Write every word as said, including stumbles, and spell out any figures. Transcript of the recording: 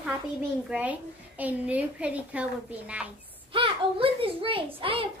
Happy being gray. A new pretty coat would be nice. Hat, I'll win this race. I have.